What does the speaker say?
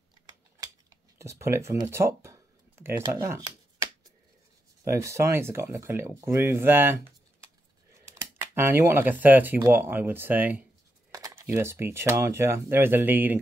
Just pull it from the top, it goes like that. Both sides have got like a little groove there. And you want like a 30 watt, I would say, USB charger. There is a lead in